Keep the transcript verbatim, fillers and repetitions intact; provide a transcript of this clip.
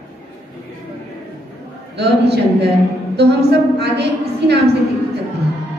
गौरी शंकर। तो हम सब आगे इसी नाम से लेके चलते हैं।